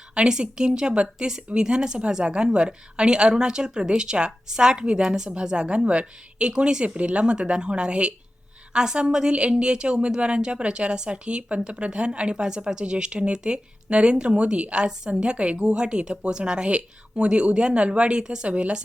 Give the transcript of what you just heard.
आणि सिक्कीमच्या 32 विधानसभा जागांवर आणि अरुणाचल प्रदेशच्या 60 विधानसभा जागांवर 19 एप्रिलला मतदान होणार आहे. आसाममधील एनडीएच्या उमेदवारांच्या प्रचारासाठी पंतप्रधान आणि भाजपाचे ज्येष्ठ नेते नरेंद्र मोदी आज संध्याकाळी गुवाहाटी इथं पोहोचणार आहे. मोदी उद्या नलवाडी इथं सभेला.